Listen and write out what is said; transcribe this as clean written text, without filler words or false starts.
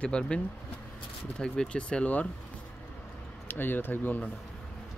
পারবেন। এটা থাকবে হচ্ছে সালোয়ার, এই যেটা থাকবে ওড়নাটা।